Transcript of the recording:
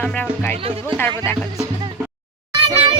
আমরা এখন গাড়িতে উঠবো, তারপর দেখাচ্ছি।